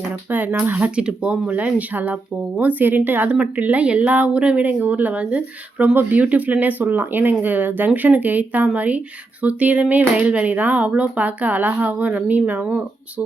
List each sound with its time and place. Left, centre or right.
0.3 s speech: right
0.9 s speech: centre